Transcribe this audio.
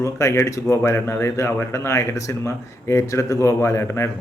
കൈയടിച്ച് ഗോപാലേട്ടൻ. അതായത് അവരുടെ നായകന്റെ സിനിമ ഏറ്റെടുത്ത് ഗോപാലേട്ടനായിരുന്നു.